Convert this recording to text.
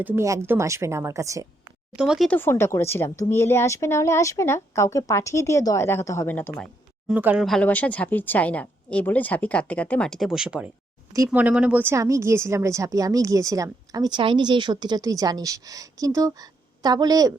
তুমি একদম আসবে না আমার কাছে। তোমাকেই তো ফোনটা করেছিলাম, তুমি এলে আসবে, না হলে আসবে না, কাউকে পাঠিয়ে দিয়ে দয়া দেখাতে হবে না তোমায়। অন্য কারোর ভালোবাসা ঝাঁপির চাই না। এই বলে ঝাঁপি কাঁদতে কাঁদতে মাটিতে বসে পড়ে। দীপ মনে মনে বলছে, আমি গিয়েছিলাম রে ঝাঁপি, আমি গিয়েছিলাম, আমি চাইনি যে এই সত্যিটা তুই জানিস, কিন্তু তা বলে।